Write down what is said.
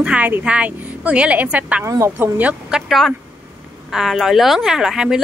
Thay thì thay, có nghĩa là em sẽ tặng một thùng nhớt Castrol loại lớn ha, loại 20 lít.